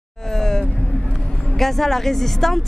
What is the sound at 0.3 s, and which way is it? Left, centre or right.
Vehicle, centre.